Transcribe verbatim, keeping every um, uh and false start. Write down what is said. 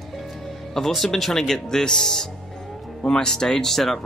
I've also been trying to get this, well, my stage set up.